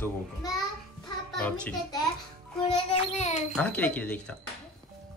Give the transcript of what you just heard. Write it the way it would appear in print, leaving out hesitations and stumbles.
どこか。パパ見てて、これでね。あ、キレキレできた。